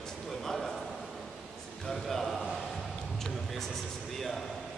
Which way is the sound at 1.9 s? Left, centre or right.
Centre.